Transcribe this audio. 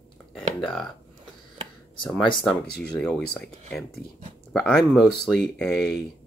And so my stomach is usually always like empty. But I'm mostly a